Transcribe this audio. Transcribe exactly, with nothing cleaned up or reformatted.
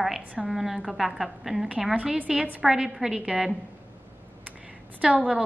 All right, so I'm gonna go back up in the camera so you see it spreaded pretty good. Still a little